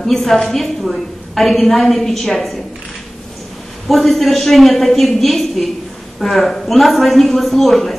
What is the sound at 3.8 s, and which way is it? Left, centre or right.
A man's voice, centre.